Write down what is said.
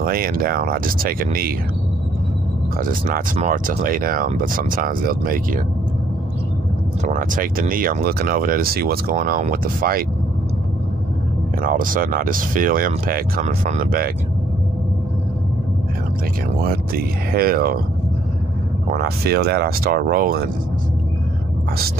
Laying down, I just take a knee, because it's not smart to lay down, but sometimes they'll make you. So when I take the knee, I'm looking over there to see what's going on with the fight. And all of a sudden, I just feel impact coming from the back. And I'm thinking, what the hell? When I feel that, I start rolling. I